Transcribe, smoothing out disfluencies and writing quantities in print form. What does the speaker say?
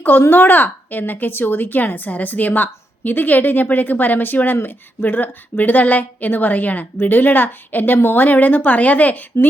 കൊന്നോടാ എന്നൊക്കെ ചോദിക്കുകയാണ് സരസ്വതിയമ്മ. ഇത് കേട്ട് കഴിഞ്ഞപ്പോഴേക്കും പരമശിവനെ വിടുതള്ളേ എന്ന് പറയുകയാണ്. വിടൂലടാ, എന്റെ മോൻ എവിടെയെന്ന് പറയാതെ നീ.